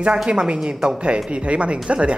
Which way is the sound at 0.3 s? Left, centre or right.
Right.